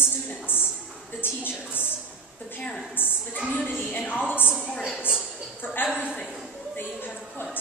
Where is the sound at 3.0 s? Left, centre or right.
Left.